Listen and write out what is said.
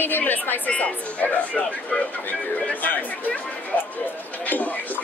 Medium and a spicy sauce. Okay. Thank you.